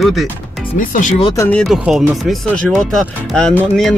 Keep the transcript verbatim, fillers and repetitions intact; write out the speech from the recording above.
Ljudi, smisao života nije duhovnost, smisao života a, no, nije.